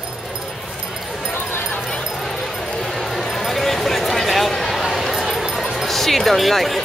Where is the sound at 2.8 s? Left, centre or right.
Centre.